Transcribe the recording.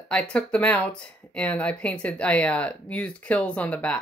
I took them out and I used Kilz on the back.